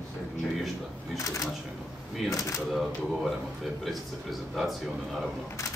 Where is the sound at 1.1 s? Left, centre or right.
Left.